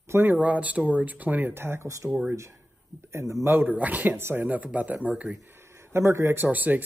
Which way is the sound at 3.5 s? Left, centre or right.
Right.